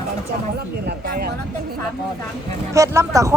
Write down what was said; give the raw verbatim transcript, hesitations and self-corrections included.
เพชรลำตะค